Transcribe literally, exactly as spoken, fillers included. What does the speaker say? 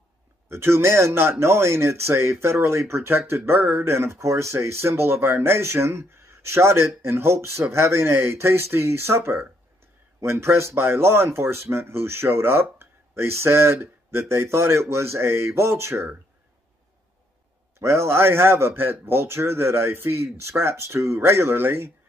The two men, not knowing it's a federally protected bird and of course a symbol of our nation, shot it in hopes of having a tasty supper. When pressed by law enforcement who showed up, they said that they thought it was a vulture. Well, I have a pet vulture that I feed scraps to regularly.